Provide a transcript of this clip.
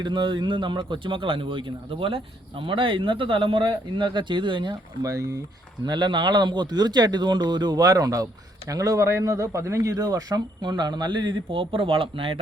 ഇടുന്നത് ഇന്ന് നമ്മുടെ കൊച്ചുമക്കൾ അനുഭവിക്കുന്നത്. അതുപോലെ നമ്മുടെ ഇന്നത്തെ തലമുറ ഇന്നൊക്കെ ചെയ്തു കഴിഞ്ഞാൽ ഇന്നല്ല നാളെ നമുക്ക് തീർച്ചയായിട്ടും ഇതുകൊണ്ട് ഒരു ഉപകാരം ഉണ്ടാകും. ഞങ്ങൾ പറയുന്നത് 15-20 വർഷം കൊണ്ടാണ് നല്ല രീതിയിൽ പ്രോപ്പർ വളം.